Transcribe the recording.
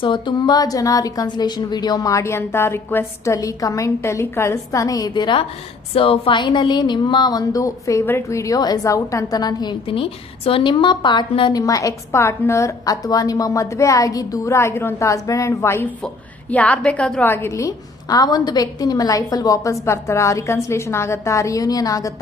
So ತುಂಬ ಜನ reconciliation video ಮಾಡಿ ಅಂತ ರಿಕ್ವೆಸ್ಟಲ್ಲಿ, ಕಮೆಂಟಲ್ಲಿ ಕಳಿಸ್ತಾನೆ ಇದ್ದೀರಾ. ಸೊ ಫೈನಲಿ ನಿಮ್ಮ ಒಂದು favourite video is out ಅಂತ ನಾನು ಹೇಳ್ತೀನಿ. ಸೊ ನಿಮ್ಮ ಪಾರ್ಟ್ನರ್, ನಿಮ್ಮ ಎಕ್ಸ್ ಪಾರ್ಟ್ನರ್ ಅಥವಾ ನಿಮ್ಮ ಮದುವೆ ಆಗಿ ದೂರ ಆಗಿರುವಂಥ husband and wife ಯಾರು ಬೇಕಾದರೂ ಆಗಿರಲಿ, ಆ ಒಂದು ವ್ಯಕ್ತಿ ನಿಮ್ಮ ಲೈಫಲ್ಲಿ ವಾಪಸ್ ಬರ್ತಾರಾ? ರಿಕನ್ಸಿಲೇಷನ್ ಆಗತ್ತಾ? ರಿಯೂನಿಯನ್ ಆಗತ್ತಾ?